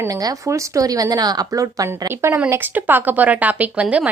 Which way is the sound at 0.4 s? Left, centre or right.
Right.